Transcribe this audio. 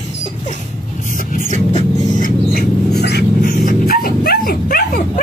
(no speech)